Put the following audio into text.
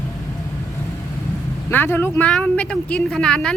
มาเถอะลูกมามันไม่ต้องกินขนาดนั้น